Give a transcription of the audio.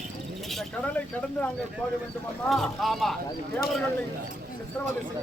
இந்த கடலை கடந்து நாங்கள் போக வேண்டும் அம்மா. ஆமா. தேவர்களை சித்திரவதை.